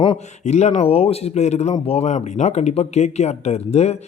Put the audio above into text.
இல்லை நான் ஓவர்சீஸ் பிளேயருக்கு தான் போவேன் அப்படின்னா கண்டிப்பாக கேகேஆர்கிட்ட இருந்து